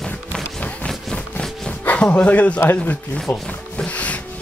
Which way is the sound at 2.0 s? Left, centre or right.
Left.